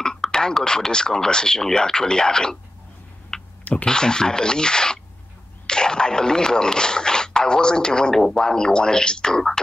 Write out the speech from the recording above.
Thank God for this conversation you're actually having. Okay, thank you. I believe I wasn't even the one you wanted to.